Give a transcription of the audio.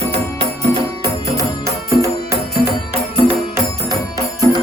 (no speech)